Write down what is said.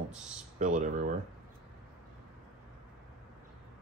Don't spill it everywhere.